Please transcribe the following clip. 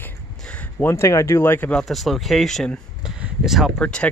One thing I do like about this location is how protected.